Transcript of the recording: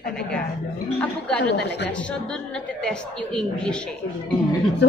Talaga. Abogado talaga. So, doon natetest yung English eh. So,